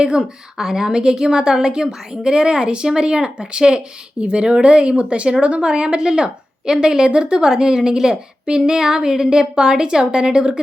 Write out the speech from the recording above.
അനാമികയ്ക്കും ആ തള്ളയ്ക്കും ഭയങ്കരേറെ അരിശം വരികയാണ്. പക്ഷേ ഇവരോട് ഈ മുത്തശ്ശനോടൊന്നും പറയാൻ പറ്റില്ലല്ലോ. എന്തെങ്കിലും എതിർത്ത് പറഞ്ഞു കഴിഞ്ഞിട്ടുണ്ടെങ്കിൽ പിന്നെ ആ വീടിന്റെ പടി ചവിട്ടാനായിട്ട് ഇവർക്ക്.